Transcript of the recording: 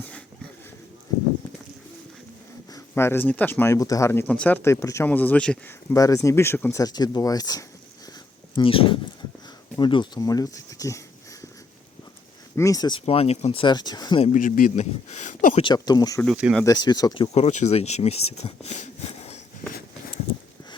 В березні теж мають бути гарні концерти, і причому зазвичай в березні більше концертів відбувається, ніж у лютому. Лютий такий місяць в плані концертів найбільш бідний. Ну, хоча б тому, що лютий на 10% коротший за інші місяці. То.